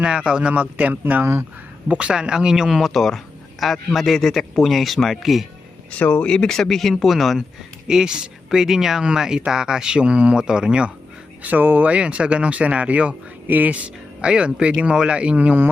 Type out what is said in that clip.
Magnanakaw na mag-tempt ng buksan ang inyong motor at madedetect po niya yung smart key. So, ibig sabihin po nun is pwede niyang maitakas yung motor nyo. So, ayun, sa ganong senaryo is, ayun, pwedeng mawala inyong